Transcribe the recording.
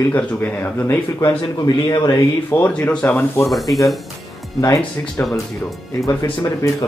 कर चुके हैं। अब जो नई फ्रीक्वेंसी इनको मिली है वो रहेगी 4074 वर्टिकल 9600। एक बार फिर से मैं रिपीट।